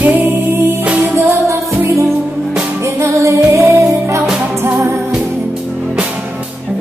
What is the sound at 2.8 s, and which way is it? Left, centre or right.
Music, right.